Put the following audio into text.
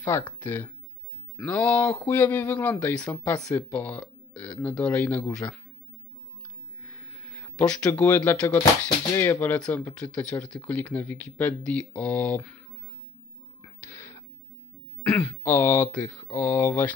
Fakty. No, chujowie wygląda i są pasy na dole i na górze. Po szczegóły, dlaczego tak się dzieje, polecam poczytać artykulik na Wikipedii o właśnie.